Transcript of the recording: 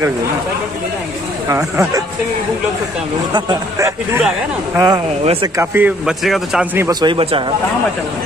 हाँ। रास्ते में भी भूख लग सकता है हम लोग को, काफी दूर आ गए ना। हाँ, वैसे काफी बचने का तो चांस नहीं, बस वही बचा है। कहाँ बचा हुआ है?